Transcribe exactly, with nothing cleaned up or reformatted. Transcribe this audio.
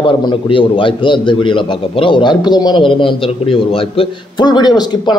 வியாபாரம் பண்ணக்கூடிய ஒரு வாய்ப்பு தான் இந்த வீடியோவில் பார்க்க போகிறோம். ஒரு அற்புதமான வருமானம் தரக்கூடிய ஒரு வாய்ப்பு. ஃபுல் வீடியோவை ஸ்கிப் பண்ண.